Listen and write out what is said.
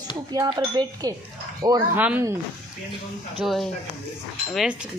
Soup यहाँ पर बैठ के, और हम जो है वेस्ट।